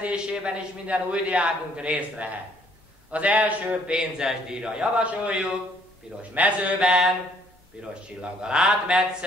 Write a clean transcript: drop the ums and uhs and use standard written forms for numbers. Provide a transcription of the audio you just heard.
Is minden új diákunk részt vehet. Az első pénzes díjra javasoljuk, piros mezőben, piros csillaggal átmetszve.